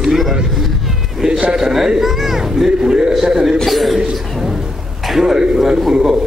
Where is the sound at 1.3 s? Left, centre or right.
Right.